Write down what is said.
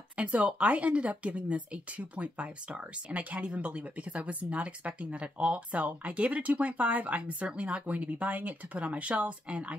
And so I ended up giving this a 2.5 stars, and I can't even believe it because I was not expecting that at all. So I gave it a 2.5. I'm certainly not going to be buying it to put on my shelves, and I